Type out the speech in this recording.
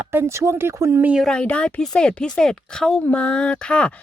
เป็นช่วงที่คุณมีรายได้พิเศษพิเศษเข้ามาค่ะ